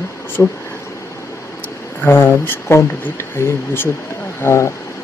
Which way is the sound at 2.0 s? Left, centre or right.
Left.